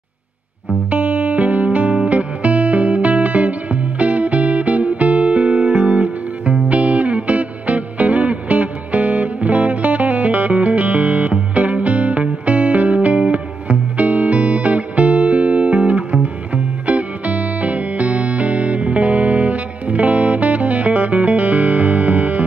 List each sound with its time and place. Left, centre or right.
0.8 s music: right